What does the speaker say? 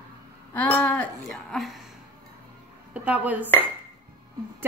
Yeah. But that was